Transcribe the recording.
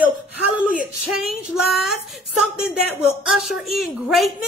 Hallelujah, change lives, something that will usher in greatness.